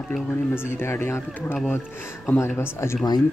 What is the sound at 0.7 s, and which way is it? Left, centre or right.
Speech, left.